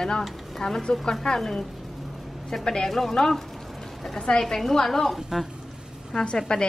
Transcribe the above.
ເນາະ ຖ້າມັນສຸກກ່ອນຄາວໜຶ່ງ ໃສ່ປາແດກລົງເນາະ ແລ້ວກໍໃສ່ແປ້ງນົວລົງ. ເຮົາໃສ່ປາແດ